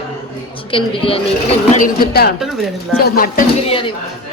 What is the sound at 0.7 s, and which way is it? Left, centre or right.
A man's voice, centre.